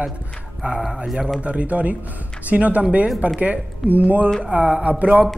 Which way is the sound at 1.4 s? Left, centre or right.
Right.